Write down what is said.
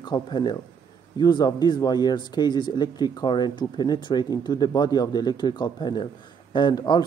Panel. Use of these wires causes electric current to penetrate into the body of the electrical panel and also.